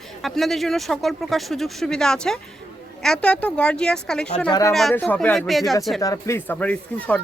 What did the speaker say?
আপনাদের জন্য সকল প্রকার সুযোগ সুবিধা আছে। এত এত গর্জিয়াস কালেকশন আপনারা যারা আমাদের শপে এত কমে পেয়ে আসবেন, ঠিক আছে, যাচ্ছেন। তারা প্লিজ আপনার স্ক্রিনশট।